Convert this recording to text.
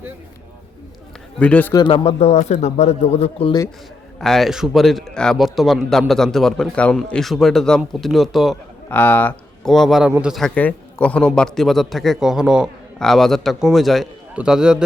Video স্ক্রিনে number দেওয়া আছে, নাম্বারে যোগাযোগ করলে সুপারির বর্তমান দামটা জানতে পারবেন। কারণ এই সুপারিটার দাম প্রতিনিয়ত কমা বাড়ার মধ্যে থাকে, কখনো বাড়তি বাজার থাকে, কখনো বাজারটা কমে যায়। তো যাদের যাদের